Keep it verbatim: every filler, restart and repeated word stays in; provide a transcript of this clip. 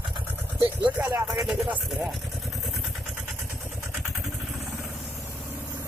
ते आले आता काय निघत असते.